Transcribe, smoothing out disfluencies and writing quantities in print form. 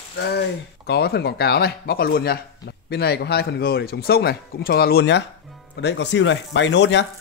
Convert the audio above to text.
Đây, có cái phần quảng cáo này, bóc vào luôn nha. Bên này có hai phần G để chống sốc này, cũng cho ra luôn nhá. Ở đây có siêu này, bay nốt nhá.